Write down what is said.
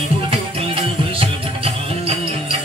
పరవశమునా.